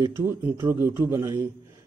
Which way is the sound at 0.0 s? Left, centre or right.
Centre.